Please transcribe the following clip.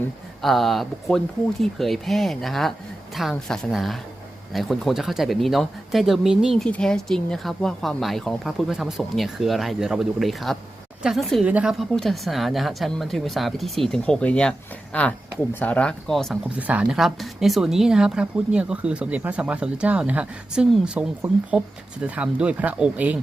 บุคคลผู้ที่เผยแพร่นะฮะทางศาสนา หลายคนคงจะเข้าใจแบบนี้เนาะแต่ the meaning ที่แท้จริงนะครับ ว่าความหมายของพระพุทธพระธรรมพระสงฆ์เนี่ยคืออะไรเดี๋ยวเราไปดูกันเลยครับ จากหนังสือนะครับพระพุทธศาสนานะฮะชั้นมัธยมศึกษาปีที่4ถึง6เลยเนี่ยอ่ะกลุ่มสาระก็สังคมศึกษานะครับ ในส่วนนี้นะครับพระพุทธเนี่ยก็คือสมเด็จพระสัมมาสัมพุทธเจ้านะฮะซึ่งทรงค้นพบสัจธรรมด้วยพระองค์เอง